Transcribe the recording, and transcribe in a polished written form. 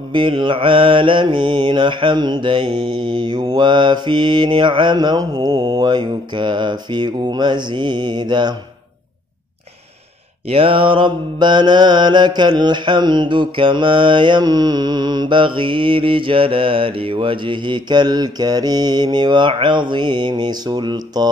العالمين حمدا يوافي نعمه ويكافئ مزيده. يا ربنا لك الحمد كما ينبغي لجلال وجهك الكريم وعظيم سلطانك.